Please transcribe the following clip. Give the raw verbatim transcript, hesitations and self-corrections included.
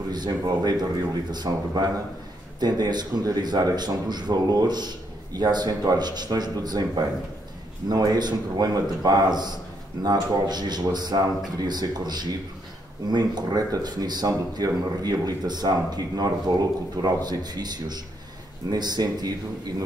Por exemplo, a Lei da Reabilitação Urbana, tendem a secundarizar a questão dos valores e a acentuar as questões do desempenho. Não é esse um problema de base na atual legislação que deveria ser corrigido? Uma incorreta definição do termo reabilitação que ignora o valor cultural dos edifícios? Nesse sentido, e no